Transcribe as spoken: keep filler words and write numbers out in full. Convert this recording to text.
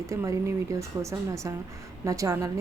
అయితే మరిన్ని వీడియోస్ కోసం నా నా ఛానల్ని.